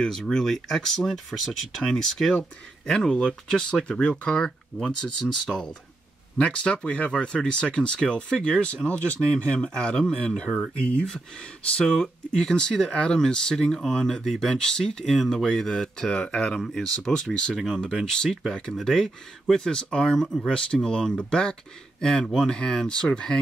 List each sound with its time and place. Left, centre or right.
0.0 s speech: centre
6.3 s speech: centre
12.0 s speech: centre